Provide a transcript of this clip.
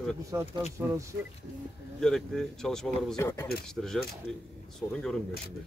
Bu saatten sonrası Gerekli çalışmalarımızı yaptık, yetiştireceğiz. Bir sorun görünmüyor şimdi.